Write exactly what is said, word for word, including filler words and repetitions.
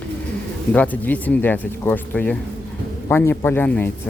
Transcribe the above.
двадцять вісім десять коштує. Пані Паляниця.